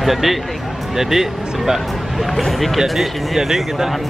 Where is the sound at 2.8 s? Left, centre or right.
Centre.